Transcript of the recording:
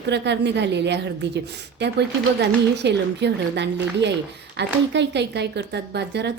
प्रकार निघालेले आहे हळदीचे. त्यापैकी बघा, मी ही सेलमची हळद आणलेली आहे. आता ही काही काही काय करतात बाजारात.